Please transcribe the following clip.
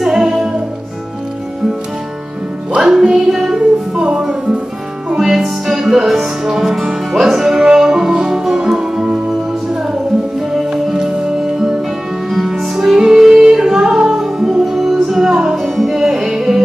Sails. One maiden form withstood the storm, was the Rose of Avondale. Sweet Rose of Avondale.